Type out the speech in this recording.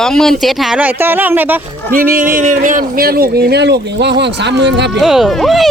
27,500ต่อรองได้บ่ นี่แม่ลูกนี่แม่ลูกนี่ว่าห้อง30,000ครับ เออโอ้ย